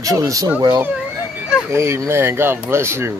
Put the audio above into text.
Children so well. Amen. God bless you.